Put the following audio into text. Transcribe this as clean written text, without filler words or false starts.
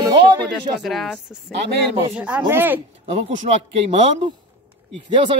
Em nome de Jesus. Graça, Senhor. Amém, irmãos. Amém. Nós vamos continuar queimando e que Deus abençoe.